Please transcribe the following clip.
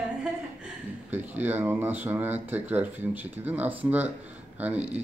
Peki yani ondan sonra tekrar film çekildin. Aslında hani.